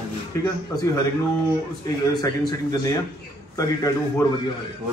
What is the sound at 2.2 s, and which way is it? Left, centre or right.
Speech, centre.